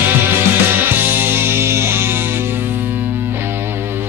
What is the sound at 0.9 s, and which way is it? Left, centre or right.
Music, right.